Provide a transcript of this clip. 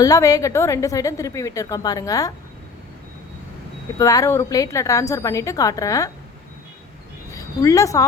நல்லா வேகட்டும். ரெண்டு சைடும் திருப்பி விட்டுருக்கோம் பாருங்கள். இப்போ வேறு ஒரு பிளேட்டில் ட்ரான்ஸ்ஃபர் பண்ணிவிட்டு காட்டுறேன். உள்ளே.